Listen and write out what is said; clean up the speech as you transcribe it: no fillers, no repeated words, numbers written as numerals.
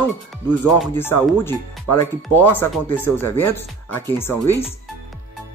Dos órgãos de saúde para que possa acontecer os eventos aqui em São Luís?